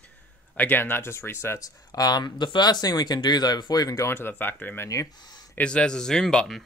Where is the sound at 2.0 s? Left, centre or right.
Left.